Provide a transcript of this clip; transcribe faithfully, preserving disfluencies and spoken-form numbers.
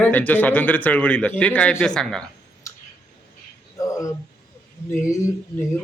त्यांच्या स्वातंत्र्य चळवळीला, ते काय ते सांगा. अं, नेहरू नेहरू.